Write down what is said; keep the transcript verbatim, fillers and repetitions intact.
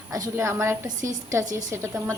আসলে আমার একটা সিস্ট আছে, সেটাতে আমার।